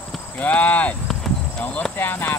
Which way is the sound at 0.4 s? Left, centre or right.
Left.